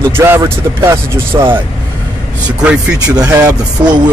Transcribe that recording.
The driver to the passenger side. It's a great feature to have, the four-wheel.